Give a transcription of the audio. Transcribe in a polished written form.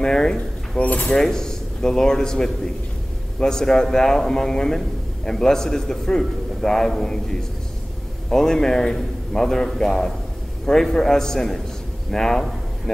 Mary, full of grace, the Lord is with thee. Blessed art thou among women, and blessed is the fruit of thy womb, Jesus. Holy Mary, Mother of God, pray for us sinners, now and